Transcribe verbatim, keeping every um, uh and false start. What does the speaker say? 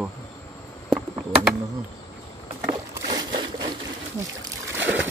Tuav li no.